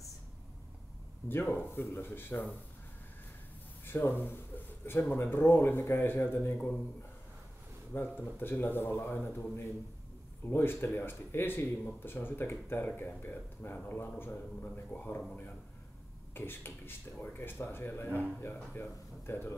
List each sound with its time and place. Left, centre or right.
1.3 s speech: left
3.8 s speech: left
7.9 s speech: left
16.3 s speech: left